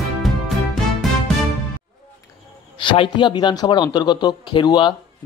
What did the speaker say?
সাঁইথিয়া বিধানসভার অন্তর্গত খেরুয়া,